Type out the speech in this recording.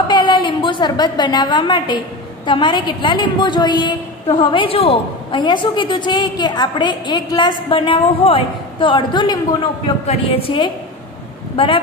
પહેલાં લીંબુ શરબત બનાવવા માટે તમારે કેટલા લીંબુ જોઈએ? તો હવે જુઓ, અહીંયા શું કીધું છે કે આપણે એક ગ્લાસ બનાવવો હોય તો અડધો લીંબુનો ઉપયોગ કરીએ છીએ, બરાબર?